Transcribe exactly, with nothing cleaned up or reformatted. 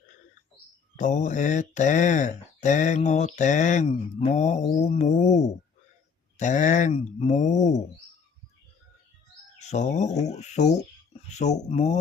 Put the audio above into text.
ตอเอแต แตงอแตง มออูมู แตงมู สออุสุ สุมอ